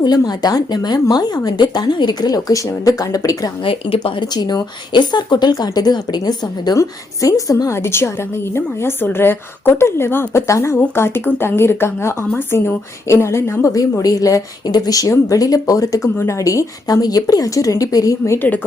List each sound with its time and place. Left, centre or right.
0.0 s speech: left
2.5 s a woman's voice: left
3.6 s speech: left
6.7 s a woman's voice: left
18.3 s a woman's voice: left